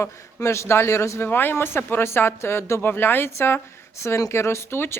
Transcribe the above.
Ми ж далі розвиваємося, поросят додається, свинки ростуть.